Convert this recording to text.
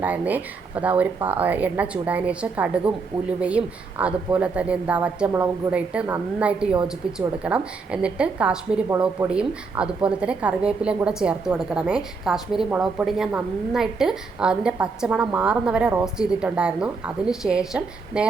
ഉണ്ടായിരുന്നേ. അപ്പോൾ അതാ ഒരു എണ്ണ ചൂടായതിനു ശേഷം കടുകും ഉലുവയും അതുപോലെ തന്നെ വറ്റമുളകും കൂടെ ഇട്ട് നന്നായിട്ട് യോജിപ്പിച്ച് കൊടുക്കണം. എന്നിട്ട് കാശ്മീരി മുളക് പൊടിയും അതുപോലെ തന്നെ കറിവേപ്പിലയും കൂടെ ചേർത്ത് കൊടുക്കണമേ. കാശ്മീരി മുളക് പൊടി ഞാൻ നന്നായിട്ട് അതിന്റെ പച്ചമണം മാറുന്നവരെ റോസ്റ്റ് ചെയ്തിട്ടുണ്ടായിരുന്നു. അതിന് ശേഷം നേരെ.